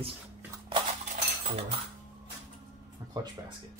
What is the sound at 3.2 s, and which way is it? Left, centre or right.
Speech, centre.